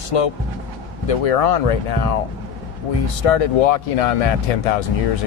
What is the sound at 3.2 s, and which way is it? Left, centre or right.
Speech, left.